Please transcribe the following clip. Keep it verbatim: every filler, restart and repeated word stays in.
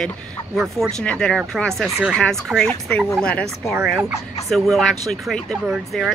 We're fortunate that our processor has crates they will let us borrow, so we'll actually crate the birds there.